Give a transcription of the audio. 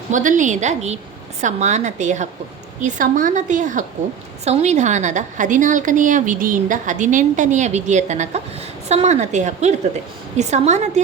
ಮೊದಲನೆಯದಾಗಿ ಸಮಾನತೆಯ ಹಕ್ಕು. ಈ ಸಮಾನತೆಯ ಹಕ್ಕು ಸಂವಿಧಾನದ 14ನೆಯ ವಿಧಿಯಿಂದ 18ನೆಯ ವಿಧಿಯ ತನಕ ಸಮಾನತೆಯ ಹಕ್ಕು ಇರ್ತದೆ. ಈ ಸಮಾನತೆಯ